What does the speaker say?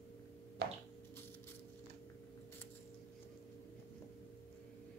(no speech)